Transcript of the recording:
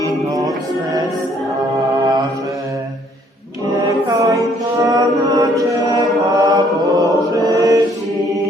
Nocne straże. Niechaj Pana czeka Boży.